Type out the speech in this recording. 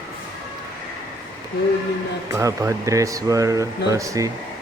ભદ્રેશ્વર પછી.